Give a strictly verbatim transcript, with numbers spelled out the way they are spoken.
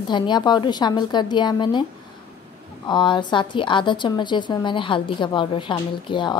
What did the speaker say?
धनिया पाउडर शामिल कर दिया है मैंने और साथ ही आधा चम्मच इसमें मैंने हल्दी का पाउडर शामिल किया।